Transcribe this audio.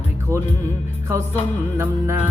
ให้คนเขาสมน้ำหน้า